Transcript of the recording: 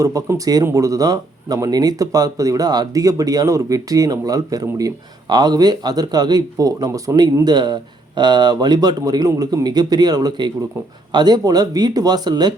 ஒரு பக்கம் சேரும் பொழுது தான் நம்ம நினைத்து பார்ப்பதை விட அதிகப்படியான ஒரு வெற்றியை நம்மளால் பெற முடியும். ஆகவே அதற்காக இப்போது நம்ம சொன்ன இந்த வழிபாட்டு முறைகள் உங்களுக்கு மிகப்பெரிய அளவில் கை கொடுக்கும். அதே போல் வீட்டு வாசலில்.